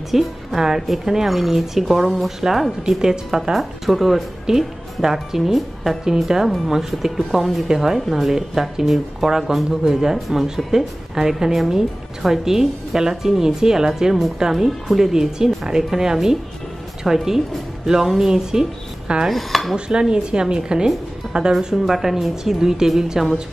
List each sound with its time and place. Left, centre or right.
0.1 s speech: centre
0.6 s speech: centre
19.2 s speech: centre
19.7 s speech: centre
21.8 s speech: centre